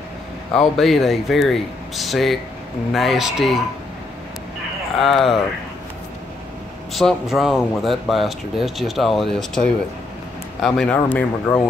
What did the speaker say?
Albeit a very sick, nasty, something's wrong with that bastard. That's just all it is to it. I mean, I remember growing